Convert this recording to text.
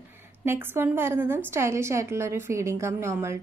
Next one വരുന്നതും stylish ആയിട്ടുള്ള ഒരു feeding come normal.